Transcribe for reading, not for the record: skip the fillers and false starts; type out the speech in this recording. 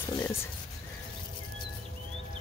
One is.